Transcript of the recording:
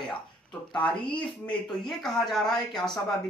गया। तो तारीफ में तो ये कहा जा रहा है कि असबा बिन।